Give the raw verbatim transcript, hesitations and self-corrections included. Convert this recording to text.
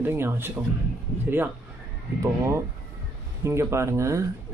ஞாபகம் வச்சுக்கோங்க, சரியா? இப்போது இங்கே பாருங்கள்.